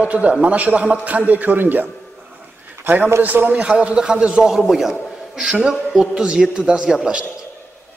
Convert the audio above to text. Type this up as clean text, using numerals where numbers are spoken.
Hayotida mana shu rahmat qanday ko'ringan? Payg'ambar alayhisalomning hayotida qanday zohir bo'lgan? Shuni 37 dars gaplashdik.